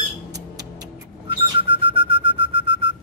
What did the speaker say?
(no speech)